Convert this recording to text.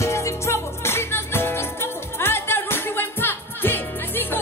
Is in trouble. She knows not to scuffle. I heard that rookie went pop. Yeah, I see.